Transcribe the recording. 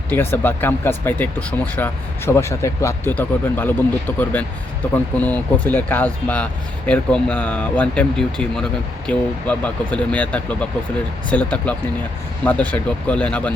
ঠিক আছে, বা কাম কাজ পাইতে একটু সমস্যা, সবার সাথে একটু আত্মীয়তা করবেন, ভালো বন্ধুত্ব করবেন। তখন কোনো কফিলের কাজ বা এরকম one time duty, মনে করেন কেউ বা কফিলের মেয়ে থাকলো বা কফিলের ছেলে থাকলো, আপনি নিয়ে মাদ্রাসায় ড্রপ করলেন, আবার।